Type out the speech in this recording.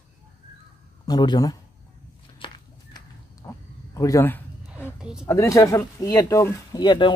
അങ്ങോട്ട് പിടിച്ചോണേ, പിടിച്ചോണേ. അതിനുശേഷം ഈ ഏറ്റവും.